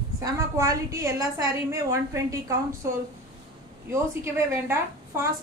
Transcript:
செம குவாலிட்டி. எல்லா சாரியுமே 120 கவுண்ட். ஸோ யோசிக்கவே வேண்டாம். ஃபாஸ்ட்.